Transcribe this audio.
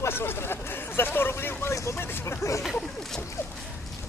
Що ж треба? За 100 рублів малий помитися.